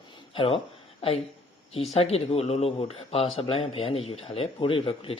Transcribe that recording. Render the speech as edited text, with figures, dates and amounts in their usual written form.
အဲ့တော့အဲ့ဒီ circuit တခုအလုပ်လုပ်ဖို့အတွက် power supply ကဘယ်ကနေယူထားလဲ voltage regulator။